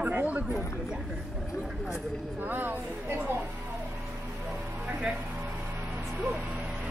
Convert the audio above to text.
All the group. Wow. Okay. Let's go.